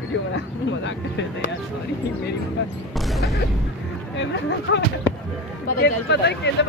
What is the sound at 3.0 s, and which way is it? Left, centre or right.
Creak, centre.